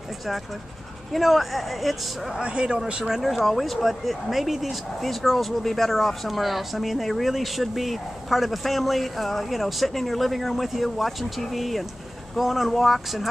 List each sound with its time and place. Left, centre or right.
1.1 s speech: centre
2.4 s speech: centre
3.2 s speech: centre